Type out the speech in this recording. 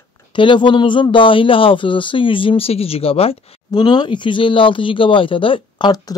Telefonumuzun dahili hafızası 128 GB. Bunu 256 GB'a da arttırabiliriz.